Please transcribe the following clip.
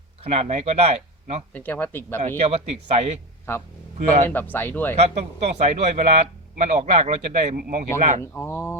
ขนาดไหนก็ได้เนาะ เป็นแก้วพลาสติกแบบนี้ แก้วพลาสติกใส ครับ เพื่อ ต้องเน้นแบบใสด้วย ครับต้องใสด้วยเวลามันออกรากเราจะได้มองเห็นราก อ๋อ